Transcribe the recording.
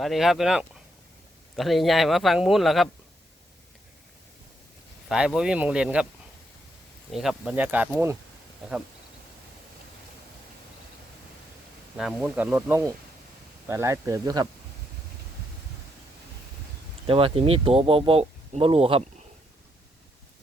วัสดีครับพี่น้อง ตอนนี้ยายมาฟังมูลแล้วครับ สายบวิมงเรียนครับ นี่ครับบรรยากาศมูลนะครับ น้ำมูลก็ลดลง ไปหลายเติบอยู่ครับ แต่ว่าที่มีตัวบ่รู้ครับ